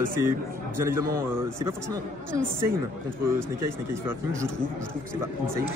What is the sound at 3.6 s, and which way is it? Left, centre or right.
Speech, centre.